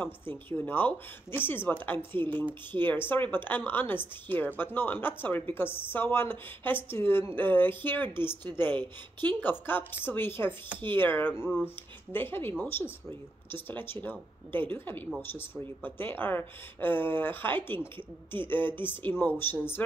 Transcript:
Something, you know. This is what I'm feeling here. Sorry, but I'm honest here. But no, I'm not sorry, because someone has to hear this today. King of Cups we have here. They have emotions for you, just to let you know. They do have emotions for you, but they are hiding these emotions.